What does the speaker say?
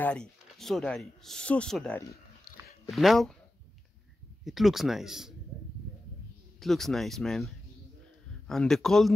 Dirty, so dirty, so dirty. But now it looks nice. It looks nice, man. And the cold.